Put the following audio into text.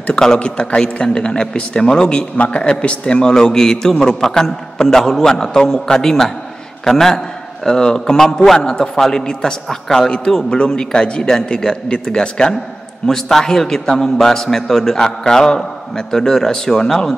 Itu kalau kita kaitkan dengan epistemologi, maka epistemologi itu merupakan pendahuluan atau mukadimah, karena kemampuan atau validitas akal itu belum dikaji dan ditegaskan. Mustahil kita membahas metode akal, metode rasional.